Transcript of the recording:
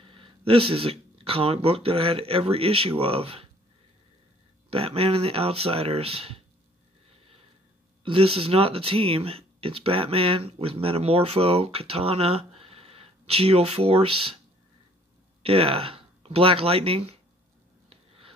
This is a comic book that I had every issue of. Batman and the Outsiders. This is not the team. It's Batman with Metamorpho, Katana, Geoforce. Yeah, Black Lightning.